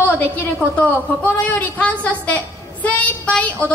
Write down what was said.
できることを心より感謝して精一杯踊。